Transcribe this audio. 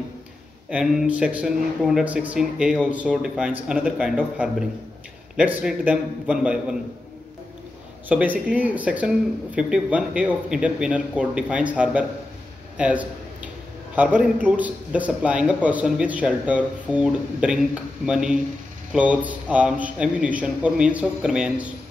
And section 216A also defines another kind of harboring. Let's read them one by one. So basically, section 51A of Indian Penal Code defines harbor as: harbor includes the supplying a person with shelter, food, drink, money, clothes, arms, ammunition or means of conveyance.